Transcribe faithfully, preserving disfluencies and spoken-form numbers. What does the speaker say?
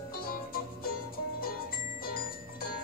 (no speech)